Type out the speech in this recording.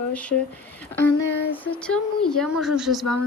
А на цьому я можу вже з вами.